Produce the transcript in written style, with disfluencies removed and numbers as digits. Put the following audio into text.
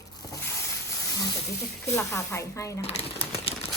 เดี๋ยวพี่จะขึ้นราคาไทยให้นะคะ